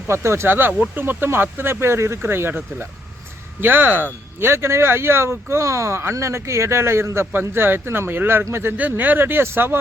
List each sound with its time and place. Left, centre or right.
0.1 s speech: right